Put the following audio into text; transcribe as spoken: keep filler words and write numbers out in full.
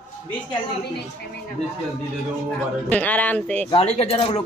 बीस की हल्दी, बीस की हल्दी दे दो। आराम से। गाड़ी का जरा।